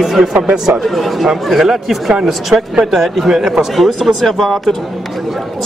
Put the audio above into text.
4 verbessert. Relativ kleines Trackpad, da hätte ich mir ein etwas größeres erwartet.